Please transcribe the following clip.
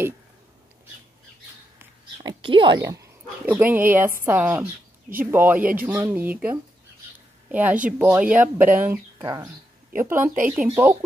Aqui, olha, eu ganhei essa jiboia de uma amiga. É a jiboia branca. Eu plantei tem pouco